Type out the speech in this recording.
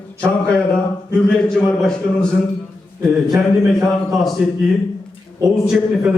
Çankaya'da Hürriyet Cemal Başkanımızın kendi mekanı tahsis ettiği Oğuz Çepni.